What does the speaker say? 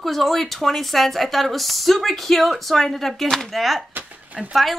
It was only 20 cents. I thought it was super cute, so I ended up getting that. I'm finally